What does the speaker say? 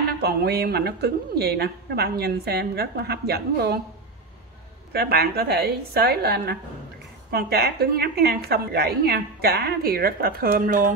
Nó còn nguyên mà nó cứng gì nè, các bạn nhìn xem rất là hấp dẫn luôn. Các bạn có thể xới lên nè. Con cá cứng ngắc nha, không gãy nha. Cá thì rất là thơm luôn.